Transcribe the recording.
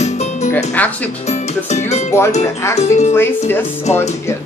Gonna actually just use one. Gonna actually place this onto it.